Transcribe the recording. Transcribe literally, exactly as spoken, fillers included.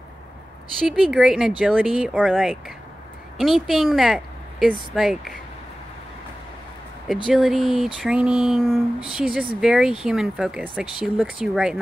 She'd be great in agility or like anything that is like agility, training. She's just very human focused. Like she looks you right in the